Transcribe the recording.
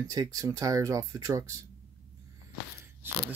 Take some tires off the trucks. So this